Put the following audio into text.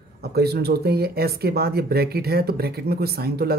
अब कई स्टूडेंट सोचते हैं ये एस के बाद ये ब्रैकेट है तो ब्रैकेट में कोई साइन तो लगा।